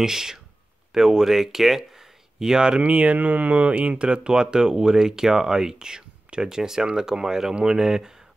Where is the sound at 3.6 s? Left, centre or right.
Right.